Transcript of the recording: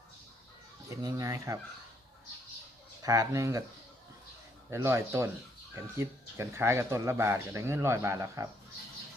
เฮ็ดง่ายๆครับ ถาดหนึ่งก็ได้100ต้นกันคิดกันขายกับต้นละบาทก็ได้เงิน100 บาทแล้วครับ